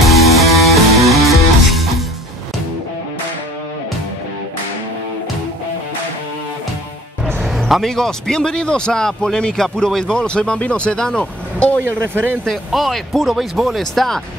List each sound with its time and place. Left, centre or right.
0.0 s music: centre
7.4 s a man's voice: centre
11.8 s speech: right
12.4 s speech: centre